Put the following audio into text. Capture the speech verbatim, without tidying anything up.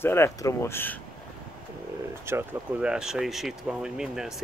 Az elektromos csatlakozása is itt van, hogy minden.